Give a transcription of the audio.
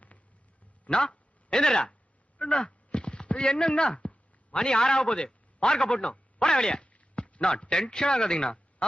என்னடா? என்னங்கண்ணா? மணி 6 ஆக போகுது, பார்க்க போட்டணும், போடா வெளியே. நான் டென்ஷன் ஆகாதீங்கண்ணா.